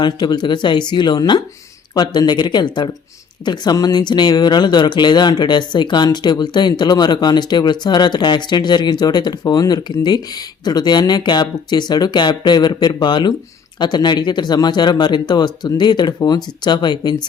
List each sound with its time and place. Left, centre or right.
0.0 s speech: left